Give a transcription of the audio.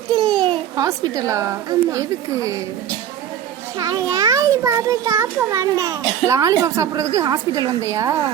ஹாஸ்பிட்டலா? எதுக்கு? லாலிபாப் சாப்பிட்றதுக்கு ஹாஸ்பிட்டல் வந்தையா?